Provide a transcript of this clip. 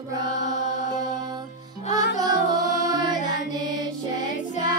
Brách. Ach go hard anois ag.